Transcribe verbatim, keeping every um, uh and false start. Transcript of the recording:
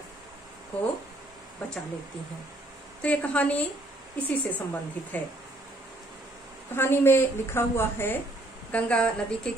को बचा लेती हैं। तो ये कहानी इसी से संबंधित है। कहानी में लिखा हुआ है, गंगा नदी के।